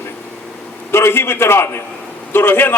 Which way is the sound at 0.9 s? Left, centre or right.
Left.